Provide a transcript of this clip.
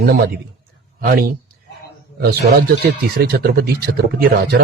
चेन्नम्मादेवी आणि स्वराज्याचे तिसरे छत्रपती छत्रपती राजाराम.